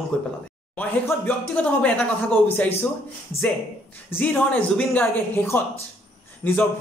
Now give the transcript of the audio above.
কৈ পেলালে। মই শেষত ব্যক্তিগতভাৱে এটা কথা ক'ব বিচাৰিছোঁ যে যি ধৰণে জুবিন গাৰ্গে শেষত নিজৰ